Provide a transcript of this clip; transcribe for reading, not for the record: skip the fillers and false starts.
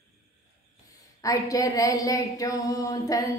அட்சர லட்சம்.